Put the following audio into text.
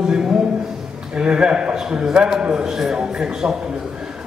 Les mots et les verbes, parce que le verbe, c'est en quelque sorte.